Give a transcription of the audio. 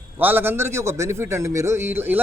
వాళ్ళకందరికీ ఒక బెనిఫిట్ అండి. మీరు ఇలా.